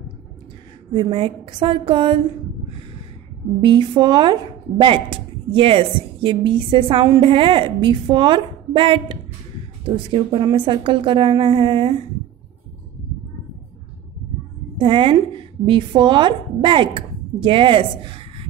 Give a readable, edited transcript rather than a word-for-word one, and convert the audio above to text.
We make circle. B for bat. Yes, ये B से sound है, B for bat, तो उसके ऊपर हमें सर्कल कराना है। Then B for bag. Yes.